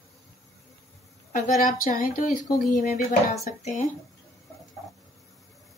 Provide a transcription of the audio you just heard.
अगर आप चाहें तो इसको घी में भी बना सकते हैं।